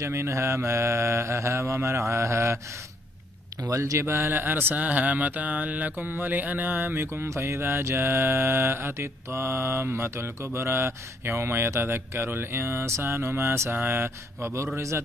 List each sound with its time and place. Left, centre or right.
0.0 s mantra: right
3.7 s speech: right
4.0 s mantra: right
4.3 s mantra: right
7.2 s mantra: right